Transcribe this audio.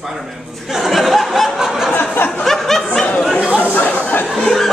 Spider-Man movie.